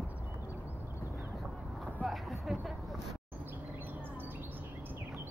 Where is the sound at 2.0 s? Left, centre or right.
Centre.